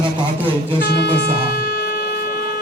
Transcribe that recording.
पाहतोय Jersey number 6.